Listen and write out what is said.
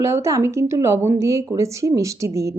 পোলাওতে আমি কিন্তু লবণ দিয়েই করেছি, মিষ্টি দিইনি।